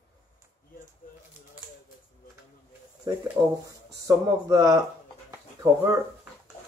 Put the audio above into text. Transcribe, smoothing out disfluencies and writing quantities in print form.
Take off some of the cover.